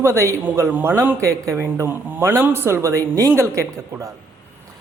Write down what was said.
சொல்வதை உங்கள் மனம் கேட்க வேண்டும். மனம் சொல்வதை நீங்கள் கேட்கக்கூடாது.